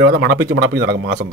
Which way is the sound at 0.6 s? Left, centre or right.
Right.